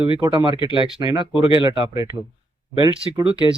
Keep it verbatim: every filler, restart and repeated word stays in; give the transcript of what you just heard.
వికోట మార్కెట్లో ఆక్షన్ అయిన కూరగాయల టాప్ రేట్లు. బెల్ట్ చిక్కుడు కేజీ.